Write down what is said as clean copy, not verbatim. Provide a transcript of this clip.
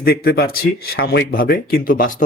দেখতে পারছি সাময়িকভাবে, কিন্তু বাস্তব।